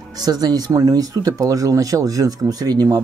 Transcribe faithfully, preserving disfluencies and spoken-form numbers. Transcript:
Создание Смольного института положило начало женскому среднему.